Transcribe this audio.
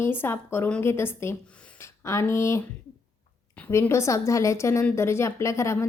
साफ करून घेत असते. आणि विंडो साफ झाल्याच्या नंतर जे आपल्या घरामध्ये.